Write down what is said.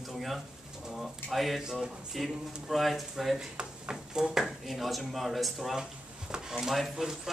Donghyun. I ate a deep fried bread pork in Ajumma restaurant. My food.